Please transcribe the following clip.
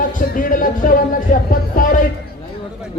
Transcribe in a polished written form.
ಲಕ್ಷ, 1.5 ಲಕ್ಷ, 1,70,000 ಐತಿ.